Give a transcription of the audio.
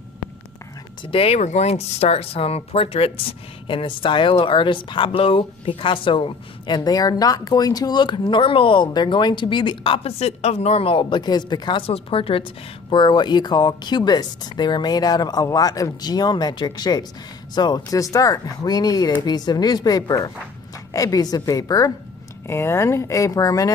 Today we're going to start some portraits in the style of artist Pablo Picasso, and they are not going to look normal. They're going to be the opposite of normal because Picasso's portraits were what you call cubist. They were made out of a lot of geometric shapes. So to start, we need a piece of newspaper, a piece of paper, and a permanent